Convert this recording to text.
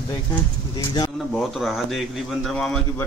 देखें दिख जा, हमने बहुत राह देख ली बंदर मामा की।